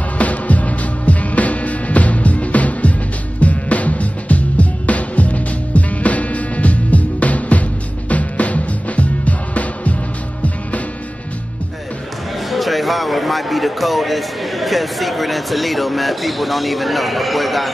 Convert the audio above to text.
Trey Hardway might be the coldest kept secret in Toledo, man. People don't even know. That boy got